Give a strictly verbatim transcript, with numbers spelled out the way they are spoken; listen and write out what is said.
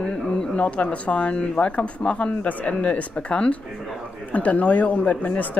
In Nordrhein-Westfalen Wahlkampf machen. Das Ende ist bekannt. Und der neue Umweltminister